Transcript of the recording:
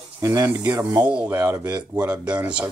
And then to get a mold out of it, what I've done is I've